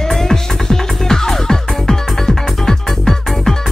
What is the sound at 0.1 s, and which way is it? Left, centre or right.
Music, centre.